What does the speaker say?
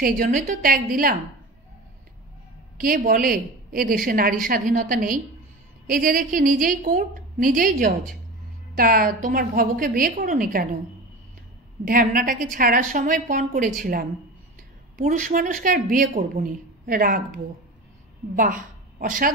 সেই জন্যই তো ত্যাগ দিলাম। কে বলে এ দেশে নারী স্বাধীনতা নেই? এই যে দেখি নিজেই কোর্ট, নিজেই জজ। তা তোমার ভবকে বিয়ে করোনি কেন? ঢ্যামনাটাকে ছাড়ার সময় পণ করেছিলাম, পুরুষ মানুষকে আর বিয়ে করবো নি, রাখবো। বাহ, অসাধারণ।